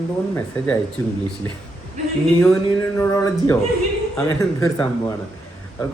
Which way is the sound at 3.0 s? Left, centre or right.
Centre.